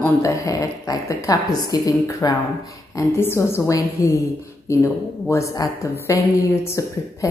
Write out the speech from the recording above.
On the head, like the cap is giving crown. And this was when he, you know, was at the venue to prepare.